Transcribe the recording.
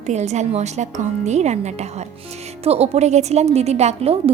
তেল ঝাল মশলা কম দিয়েই রান্নাটা হয়। তো ওপরে গেছিলাম, দিদি ডাকলো।